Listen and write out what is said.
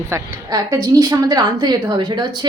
একটা জিনিস আমাদের আনতে যেতে হবে, সেটা হচ্ছে।